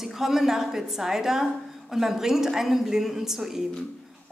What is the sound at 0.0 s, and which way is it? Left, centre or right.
A woman's voice, centre.